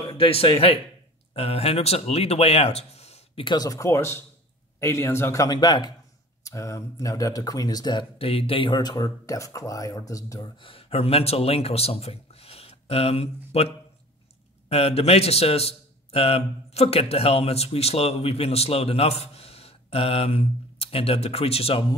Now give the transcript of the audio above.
They say, hey, Hendricksen, lead the way out. Because, of course, aliens are coming back. Now that the queen is dead. They heard her death cry or her mental link or something. But the Major says, forget the helmets. We've been slowed enough. And that the creatures are